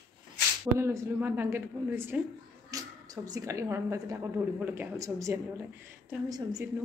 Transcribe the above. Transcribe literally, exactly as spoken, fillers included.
শুবলৈ লৈছিলোঁ, ইমান ডাঙৰকৈ টোপনি ধৰিছিলে। চব্জি গাড়ী হৰণ বাজিলে, আকৌ দৌৰিবলগীয়া হ'ল চব্জি আনিবলৈ। তো আমি চব্জিতনো।